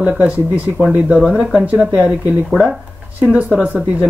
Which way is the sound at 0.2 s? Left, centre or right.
Right.